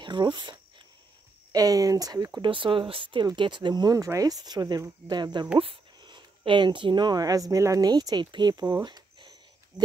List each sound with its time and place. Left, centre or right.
0.0 s a sound: right
1.5 s speech: right
2.3 s speech: right
3.3 s speech: right
3.9 s speech: right
6.0 s speech: right
7.9 s speech: right
8.8 s a sound: right